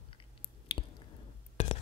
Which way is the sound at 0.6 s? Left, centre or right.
Left.